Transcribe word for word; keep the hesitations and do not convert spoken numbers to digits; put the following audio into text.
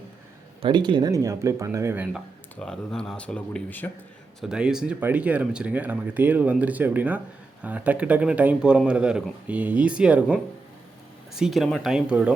படிக்கலைன்னா நீங்கள் அப்ளை பண்ணவே வேண்டாம். ஸோ அதுதான் நான் சொல்லக்கூடிய விஷயம். ஸோ தயவு செஞ்சு படிக்க ஆரம்பிச்சிருங்க. நமக்கு தேர்வு வந்துருச்சு அப்படின்னா டக்கு டக்குன்னு டைம் போகிற மாதிரி தான் இருக்கும். ஈஸியாக இருக்கும், சீக்கிரமாக டைம் போயிடும்.